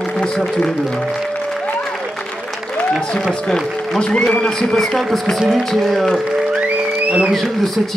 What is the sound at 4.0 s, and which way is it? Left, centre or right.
Speech, centre.